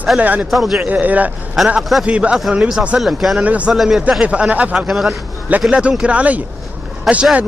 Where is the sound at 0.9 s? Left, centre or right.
Right.